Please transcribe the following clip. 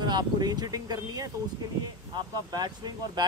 अगर आपको range hitting करनी है तो उसके लिए आपका बैक स्विंग और बैट।